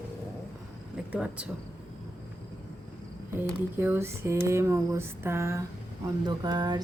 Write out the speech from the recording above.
দেখতে পাচ্ছ? এইদিকেও সেম অবস্থা, অন্ধকার।